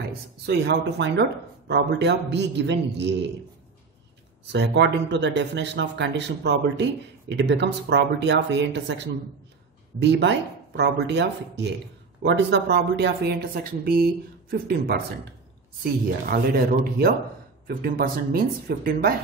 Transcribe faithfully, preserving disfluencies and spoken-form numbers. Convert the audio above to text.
So you have to find out probability of B given A. So according to the definition of conditional probability, it becomes probability of A intersection B by probability of A. What is the probability of A intersection B? fifteen percent. See here, already I wrote here, fifteen percent means fifteen by